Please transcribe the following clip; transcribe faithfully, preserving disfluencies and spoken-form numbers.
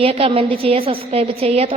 Comment ചെയ്യുക, subscribe ചെയ്യുക.